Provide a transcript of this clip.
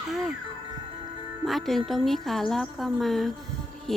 ค่ะ มาถึงตรงนี้ค่ะแล้วก็มา